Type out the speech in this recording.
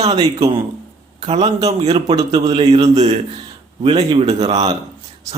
மரியாதைக்கும் களங்கம் ஏற்படுத்துவதிலே இருந்து விலகிவிடுகிறார்.